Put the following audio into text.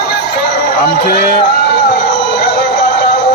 आमचे.